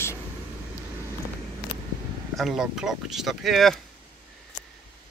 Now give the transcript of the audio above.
Analog clock just up here.